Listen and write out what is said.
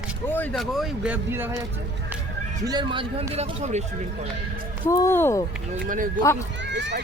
ওই দেখো, ওই গ্যাপ দিয়ে দেখা যাচ্ছে ঝিলের মাঝখান দিয়ে দেখো সব রেস্টুরেন্ট করা। ও। মানে।